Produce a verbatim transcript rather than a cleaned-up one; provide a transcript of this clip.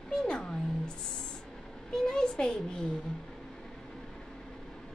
Be nice. Be nice, baby.